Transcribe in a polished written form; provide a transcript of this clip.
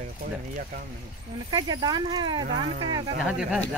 कोई नहीं, या काम नहीं। उनका जो दान है, दान का है। यहाँ देखा।